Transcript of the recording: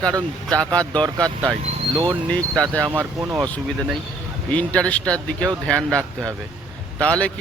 কারণ টাকার দরকার, তাই লোন নিক, তাতে আমার কোনো অসুবিধে নেই। ইন্টারেস্টটার দিকেও ধ্যান রাখতে হবে। তাহলে কি।